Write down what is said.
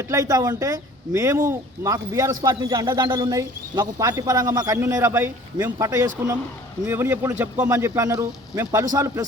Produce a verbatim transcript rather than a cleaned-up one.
ఎట్లయితావంటే మేము మాకు BRS party నుంచి అండదండలు ఉన్నాయి, మాకు పార్టీ పరంగా మాకు అన్ని ఉన్నాయి రాబాయి, మేము పట్ట చేసుకున్నాం, మేము ఎవరు ఎప్పుడు చెప్పుకోమని చెప్పి అన్నారు. మేము పలుసార్లు ప్రెస్.